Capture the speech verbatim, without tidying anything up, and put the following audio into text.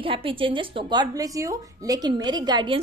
Happy changes. तो God bless you. लेकिन मेरी गाइडेंस।